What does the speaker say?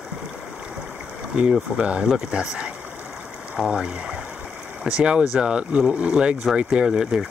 Beautiful guy. Look at that thing. Oh yeah. I see how his little legs right there, they're